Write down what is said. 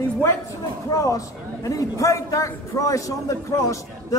He went to the cross and he paid that price on the cross.